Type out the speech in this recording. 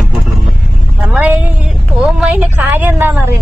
നമ്മള് പോകുമ്പോ അതിന്റെ കാര്യം എന്താണെന്നറിയാം.